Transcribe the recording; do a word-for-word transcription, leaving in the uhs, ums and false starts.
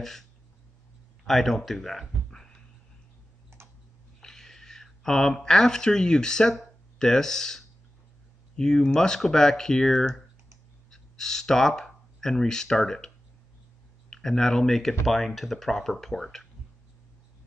I don't do that. Um, after you've set this, you must go back here, stop and restart it. And that'll make it bind to the proper port.